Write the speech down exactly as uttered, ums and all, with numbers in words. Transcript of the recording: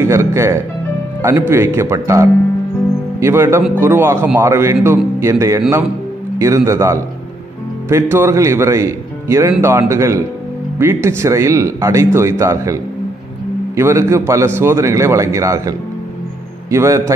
கற்க அனுப்பி வைக்கப்பட்டார். இவரிடம் குருவாக மாற வேண்டும் என்ற எண்ணம் இருந்ததால் பெற்றோர்கள் இவரை இரண்டு ஆண்டுகள் வீட்டுச் சிறையில் அடைத்து வைத்தார்கள். இவருக்கு பல சோதனைகளை வழங்கினார்கள். இவர்.